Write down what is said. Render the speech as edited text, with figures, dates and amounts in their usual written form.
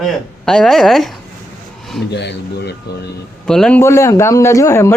આય આય આય. ભલે ને બોલે, ગામના જો હે.